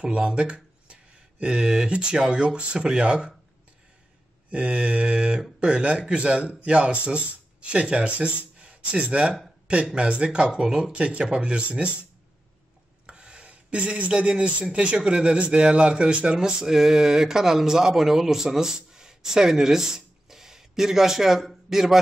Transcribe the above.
Kullandık. Hiç yağ yok, sıfır yağ. Böyle güzel, yağsız, şekersiz. Siz de pekmezli, kakaolu kek yapabilirsiniz. Bizi izlediğiniz için teşekkür ederiz değerli arkadaşlarımız. Kanalımıza abone olursanız seviniriz. Bir başka.